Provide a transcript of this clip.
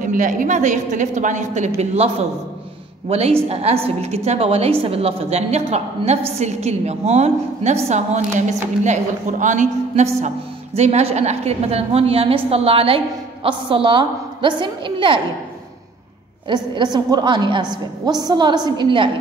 الإملائي بماذا يختلف؟ طبعا يختلف باللفظ وليس، آسفة، بالكتابة وليس باللفظ. يعني نقرأ نفس الكلمة هون نفسها هون يا مس، الإملائي والقرآني نفسها. زي ما أجي أنا أحكي لك مثلا هون يا مس طلع علي الصلاة رسم إملائي، رسم قرآني آسفة، والصلاة رسم إملائي.